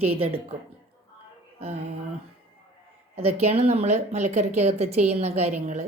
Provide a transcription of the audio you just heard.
ചെയ്തെടുക്കും. അതൊക്കെയാണ് നമ്മൾ മലക്കറിക്കകത്ത് ചെയ്യുന്ന കാര്യങ്ങൾ.